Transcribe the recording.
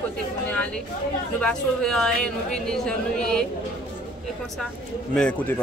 Kote pou nou ale. Nou pa sove anyen, nou vini jan nou ye. E konsa. Men kote.